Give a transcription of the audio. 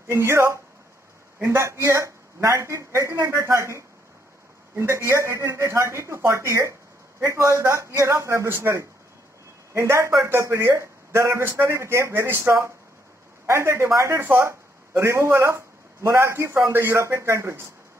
In Europe, in the year 1830, in the year 1830 to 48, it was the year of revolutionary. In that particular period, the revolutionary became very strong and they demanded for removal of monarchy from the European countries.